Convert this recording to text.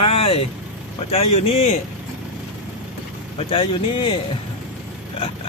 พอใจอยู่นี่ พอใจอยู่นี่